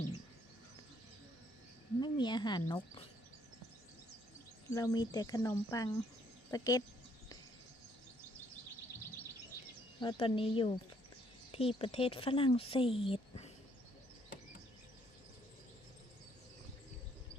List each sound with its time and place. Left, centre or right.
2.0 s speech: centre
4.7 s speech: centre
10.0 s speech: centre